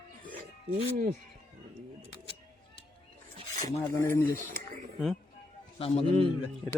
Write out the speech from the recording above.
তোমার নিয়ে যাস। হুম? আমাদের নিয়ে। এটা।